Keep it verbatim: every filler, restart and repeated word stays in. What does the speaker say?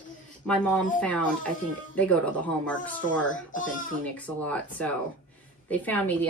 My mom found, I think they go to the Hallmark store up in Phoenix a lot, so they found me the